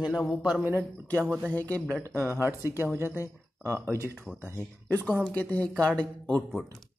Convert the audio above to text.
है ना, वो पर मिनट क्या होता है कि ब्लड हार्ट से क्या हो जाता है, इजेक्ट होता है। इसको हम कहते हैं कार्डियक आउटपुट।